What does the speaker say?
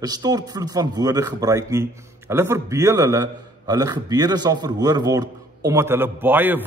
'n stortvloed van woorde gebruik nie. Hulle verbeel hulle, hulle gebede sal verhoor word omdat hulle baie